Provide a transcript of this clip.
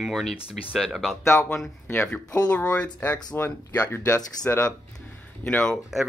More needs to be said about that one. You have your Polaroids, excellent. You got your desk set up. You know,